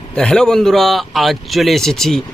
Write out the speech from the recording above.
তা হ্যালো বন্ধুরা, আজ চলে এসেছি।